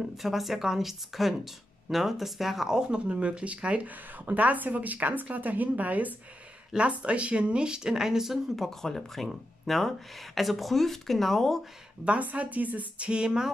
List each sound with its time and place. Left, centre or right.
0.0 s speech: centre
2.8 s speech: right
8.5 s speech: centre
12.0 s speech: right